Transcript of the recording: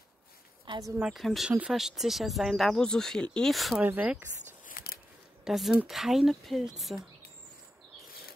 Also man kann schon fast sicher sein, da wo so viel Efeu wächst, da sind keine Pilze.